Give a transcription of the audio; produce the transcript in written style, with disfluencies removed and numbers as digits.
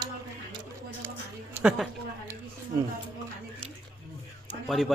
परि।